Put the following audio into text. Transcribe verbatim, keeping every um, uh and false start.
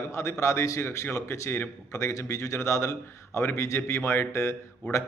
അത് പ്രാദേശിക കക്ഷികളൊക്കെ ചേരും. പ്രത്യേകിച്ചും ബിജു ജനതാദൾ, അവർ ബി ജെ പിയുമായിട്ട് ഉട.